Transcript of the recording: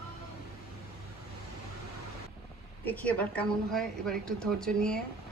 দেখি এবার কেমন হয়। এবার একটু ধৈর্য নিয়ে।